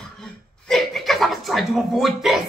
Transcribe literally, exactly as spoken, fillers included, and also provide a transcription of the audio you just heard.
Because I was trying to avoid this!